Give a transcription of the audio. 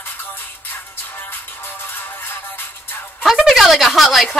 How come we got like a hot like